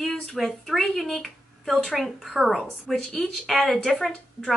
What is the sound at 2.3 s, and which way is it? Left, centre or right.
Speech, centre.